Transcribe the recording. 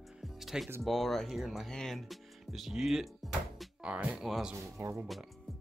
Just take this ball right here in my hand, just yeet it. All right, well, that was horrible, but.